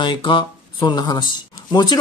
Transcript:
ないか、そんな話。もちろん。